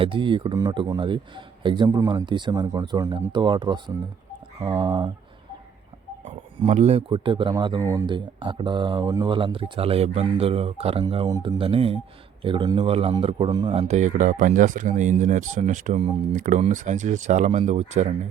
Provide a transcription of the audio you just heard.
నది ఇక్కడ ఉన్నట్టుగా ఉన్నది. ఎగ్జాంపుల్ మనం తీసామనుకోండి, చూడండి ఎంత వాటర్ వస్తుంది. మళ్ళీ కొట్టే ప్రమాదం ఉంది. అక్కడ ఉన్న వాళ్ళందరికీ చాలా ఇబ్బందికరంగా ఉంటుందని ఇక్కడ ఉన్న వాళ్ళందరూ కూడా, అంటే ఇక్కడ పనిచేస్తారు కదా ఇంజనీర్స్, నెక్స్ట్ ఇక్కడ ఉన్న సైంటిస్టులు చాలా మంది వచ్చారండి.